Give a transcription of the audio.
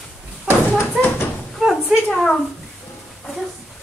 What's the matter? Come on, sit down. I just...